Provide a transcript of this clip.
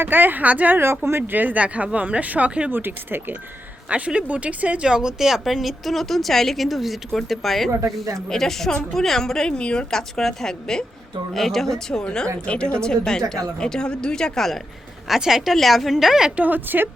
টাকায় হাজার রকমের ড্রেস দেখাবো আমরা শখের বুটিক্স থেকে। আসলে বুটিক্সের জগতে আপনার নিত্য নতুন চাইলে কিন্তু ভিজিট করতে পারেন। এটা সম্পূর্ণ এমব্রয়ডারি মিরর কাজ করা থাকবে। এটা হচ্ছে ওড়না, এটা হচ্ছে প্যান্টটা, এটা হবে দুইটা কালার। আচ্ছা, একটা ল্যাভেন্ডার, একটা হচ্ছে।